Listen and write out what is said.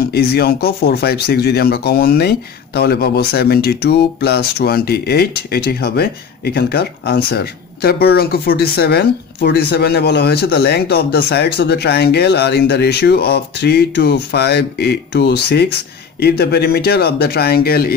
Easy অঙ্ক। 4 5 6 যদি আমরা কমন নেই তাহলে পাবো 72 প্লাস 28, এটি হবে এখানকার আনসার। তারপর অঙ্ক 47, 47-এ বলা হয়েছে the length of the sides of the triangle are in the ratio of 3 to 5 to 6. If the perimeter of the triangle